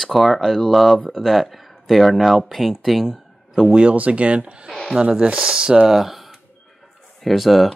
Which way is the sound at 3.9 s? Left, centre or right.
Right.